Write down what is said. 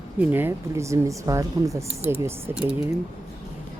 Yine bluzumuz var. Bunu da size göstereyim.